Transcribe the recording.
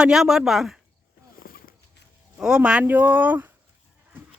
เหนียวเบิดบ่ โอ้หมานอยู่